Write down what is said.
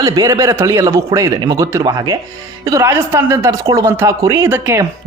ಅಲ್ಲಿ ಬೇರೆ ಬೇರೆ ತಳಿ ಎಲ್ಲವೂ ಕೂಡ ಇದೆ, ನಿಮಗೆ ಗೊತ್ತಿರುವ ಹಾಗೆ. ಇದು ರಾಜಸ್ಥಾನದಿಂದ ತರಿಸ್ಕೊಳ್ಳುವಂತಹ ಕುರಿ. ಇದಕ್ಕೆ